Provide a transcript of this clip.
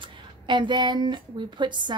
And then we put